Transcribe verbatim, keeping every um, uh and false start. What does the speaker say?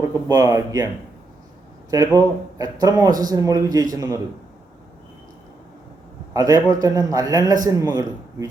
ഭാഗ്യമാണ്. ചിലപ്പോൾ എത്ര മോശം സിനിമകൾ വിജയിച്ചിട്ടുണ്ടെന്നത്. അതേപോലെ തന്നെ നല്ല നല്ല സിനിമകൾ.